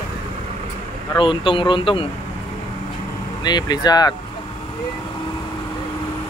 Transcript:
Runtung-runtung. Ini Blizzard.